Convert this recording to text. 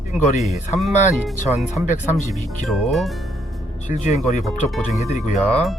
주행거리 32,332km, 실주행거리 법적 보증해드리고요.